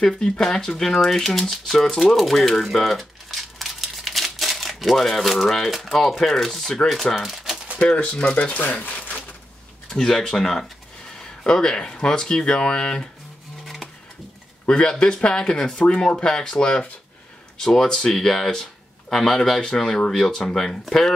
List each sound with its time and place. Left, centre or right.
0.0 s speech: centre
1.9 s typewriter: centre
5.9 s speech: centre
8.0 s speech: left
9.8 s speech: centre
14.7 s speech: left